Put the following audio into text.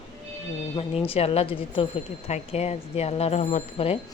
মানে ইনশাআল্লাহ যদি তৌফিকে থাকে, যদি আল্লাহ রহমত করে।